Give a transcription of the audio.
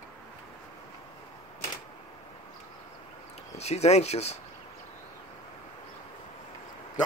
And she's anxious. No.